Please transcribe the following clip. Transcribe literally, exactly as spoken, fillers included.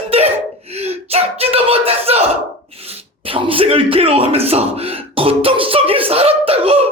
근데 죽지도 못했어. 평생을 괴로워하면서 고통 속에 살았다고.